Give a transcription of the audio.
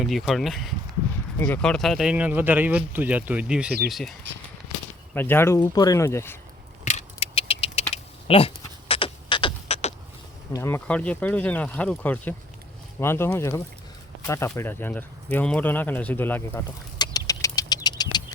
દઈએ ખડને, કેમ કે ખડ થાય તો એને વધારે એ વધતું જતું હોય દિવસે દિવસે. આ ઝાડું ઉપર ન જાય. હલા, ને આમાં ખડ જે પડ્યું છે ને, સારું ખડ છે. વાંધો શું છે ખબર? કાંટા પડ્યા છે અંદર. બે હું મોટો નાખે ને સીધો લાગે કાંટો.